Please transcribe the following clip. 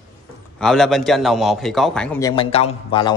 Ở lên bên trên lầu 1 thì có khoảng không gian ban công và lầu.